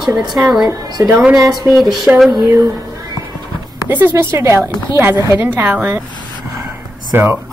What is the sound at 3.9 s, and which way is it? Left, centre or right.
Speech, right.